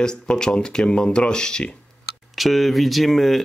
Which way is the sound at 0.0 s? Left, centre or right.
Centre.